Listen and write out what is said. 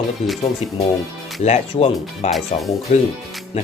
ก็คือช่วง 10 โมง และช่วงบ่าย2โมงครึ่งนะ